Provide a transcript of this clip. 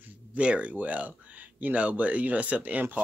very well, you know, but, you know, except the end part.